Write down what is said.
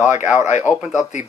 Dog out. I opened up the